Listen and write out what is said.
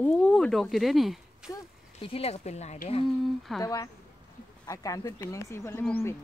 อ้ ดกอยู่เด้นี่ คือปีที่แล้วก็เป็นหลายเด้ค่ะ ค่ะ แต่ว่าอาการเพิ่นเป็นจังซี่เพิ่นเลยบ่เป็น